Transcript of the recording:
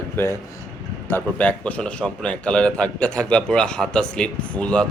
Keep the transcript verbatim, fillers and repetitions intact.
থাকবে। তারপর ব্যাক পোর্শনটা সম্পূর্ণ এক কালারে থাকবে। থাকবে পুরো হাতা স্লিভ, ফুল হাতা।